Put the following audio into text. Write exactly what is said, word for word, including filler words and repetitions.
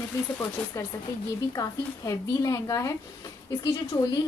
इसे परचेज कर सकते हैं। ये भी काफ़ी हैवी लहंगा है। इसकी जो चोली।